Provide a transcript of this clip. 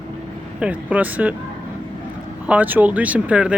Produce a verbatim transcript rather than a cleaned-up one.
Evet, burası ağaç olduğu için perde.